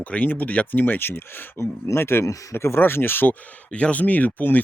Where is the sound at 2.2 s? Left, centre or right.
Left.